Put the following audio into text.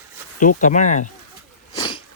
จุกกะมา